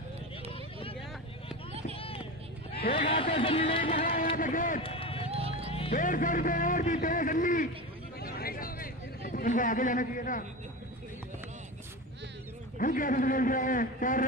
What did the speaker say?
एक हाथ से सन्नी नहीं पकड़ा यहाँ पे गेट। 150 रुपये और जीते हैं सन्नी। उनको आगे जाना चाहिए था। हल्के हाथों से बोल दिया है। 4।